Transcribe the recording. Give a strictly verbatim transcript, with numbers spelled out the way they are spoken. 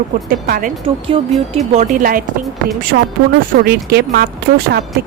করতে পারেন। Tokyo beauty body lightening cream সম্পূর্ণ শরীরকে মাত্র সাত থেকে।